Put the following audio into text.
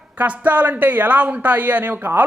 కష్టాలంటే ఎలా ఉంటాయి అనే ఒక